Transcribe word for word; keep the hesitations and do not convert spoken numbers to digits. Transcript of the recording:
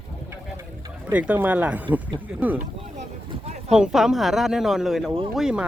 เด็กต้องมาหลัง หงฟ้ามหาราชแน่นอนเลยนะโอ้ยมา